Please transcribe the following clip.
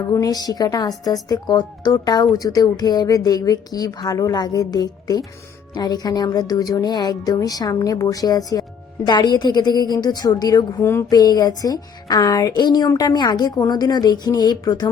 আগুনের শিখাটা আস্তে আস্তে কতটা উঁচুতে উঠে যাবে দেখবে, কি ভালো লাগে দেখতে। আর এখানে আমরা দুজনে একদমই সামনে বসে আছি। দাঁড়িয়ে থেকে থেকে কিন্তু সর্দিরও ঘুম পেয়ে গেছে। আর এই নিয়মটা আমি আগে কোনোদিনও দেখিনি, এই প্রথম।